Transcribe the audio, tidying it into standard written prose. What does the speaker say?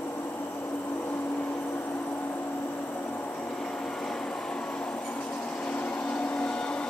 (no speech)